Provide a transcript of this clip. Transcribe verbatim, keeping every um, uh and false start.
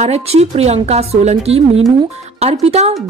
आरक्षी प्रियंका सोलंकी, मीनू, अर्पिता।